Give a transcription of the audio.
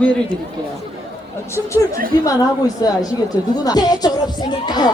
기회를 드릴게요. 춤출 준비만 하고 있어요. 아시겠죠? 누구나. 졸업생일까요?